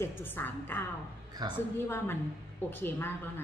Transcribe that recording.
7.39 ครับ ซึ่งพี่ว่ามันโอเคมากแล้วนะ